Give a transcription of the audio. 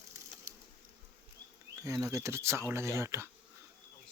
याला काहीतरी चावला त्याच्या वाटतं.